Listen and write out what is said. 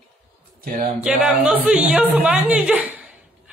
Kerem. Kerem, nasıl yiyorsun anneciğim?